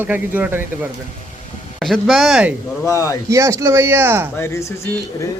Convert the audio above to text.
খাকি জোড়াটা নিতে পারবেন। রাশেদ ভাই, বড় ভাই। কি আসলো ভাইয়া? ভাই, রেসিসি।